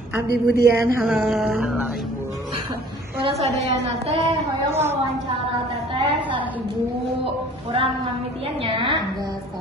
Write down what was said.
Abdi Budian, halo. Halo, Ibu. Urang sadayana teh hoyong wawancara Teteh sareng Ibu. Urang ngamimitian nya. Enggak.